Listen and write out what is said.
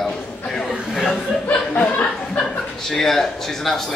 She's an absolute